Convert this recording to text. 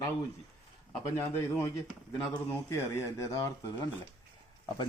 ഉണ്ടാവുകയും ചെയ്യും. അപ്പം ഞാൻ ദേ ഇത് നോക്കി, ഇതിനകത്തോട്ട് നോക്കി അറിയാം അതിന്റെ യഥാർത്ഥ ഇത് കണ്ടില്ലേ. അപ്പം.